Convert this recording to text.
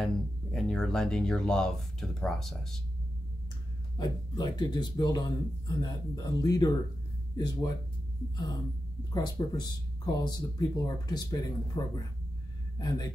And you're lending your love to the process. I'd like to just build on that. A leader is what CrossPurpose calls the people who are participating in the program. And they